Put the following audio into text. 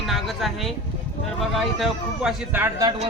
नागच आहे. तर बघा, इथं खूप अशी दाट दाट.